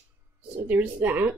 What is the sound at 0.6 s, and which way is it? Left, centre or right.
Speech, right.